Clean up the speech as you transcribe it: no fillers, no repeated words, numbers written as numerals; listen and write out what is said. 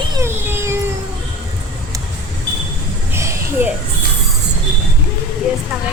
S, ನಾವು.